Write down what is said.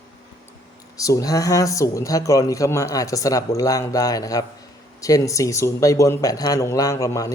0550 ถ้ากรณีเข้ามาอาจจะสลับบนล่างได้นะครับ เช่น 40 ไปบน 85 ลงล่างประมาณ